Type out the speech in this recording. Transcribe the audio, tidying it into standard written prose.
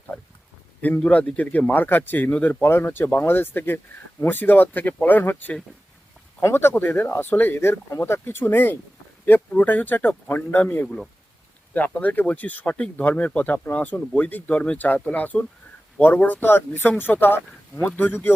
হিন্দুরা দিকে দিকে মার খাচ্ছে, হিন্দুদের পলায়ন হচ্ছে, বাংলাদেশ থেকে মুর্শিদাবাদ থেকে পলায়ন হচ্ছে। ক্ষমতা কোথায় এদের? আসলে এদের ক্ষমতা কিছু নেই, এ পুরোটাই হচ্ছে একটা ভণ্ডামি এগুলো। তাই আপনাদেরকে বলছি, সঠিক ধর্মের পথে আপনারা আসুন, বৈদিক ধর্মের ছায়াতলে আসুন। বর্বরতা, নৃশংসতা, মধ্যযুগীয়।